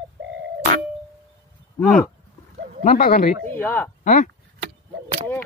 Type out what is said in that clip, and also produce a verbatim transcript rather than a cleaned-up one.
Hmm. Nampak kan, Ri? Iya. Hah?